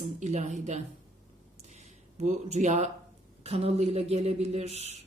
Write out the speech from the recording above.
İlahiden. Bu rüya kanalıyla gelebilir.